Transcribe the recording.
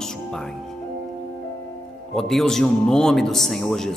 Pai. Ó Deus, em o nome do Senhor Jesus.